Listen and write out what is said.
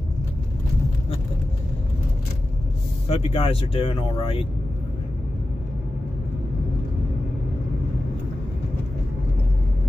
Hope you guys are doing all right.